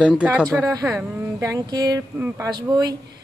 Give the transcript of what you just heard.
তাছাড়া হ্যাঁ, ব্যাংকের পাসবই।